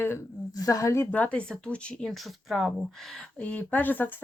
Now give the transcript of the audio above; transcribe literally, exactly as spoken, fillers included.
Взагалі братись за ту чи іншу справу. І перш за все,